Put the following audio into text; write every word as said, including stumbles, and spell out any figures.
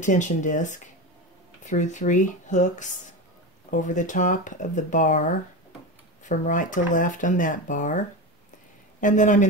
Tension disc through three hooks over the top of the bar from right to left on that bar. And then I'm going